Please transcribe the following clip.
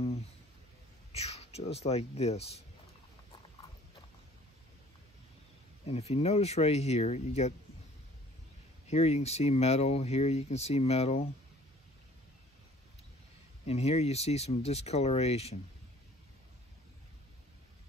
Just like this. And if you notice right here, you got here you can see metal, here you can see metal, and here you see some discoloration.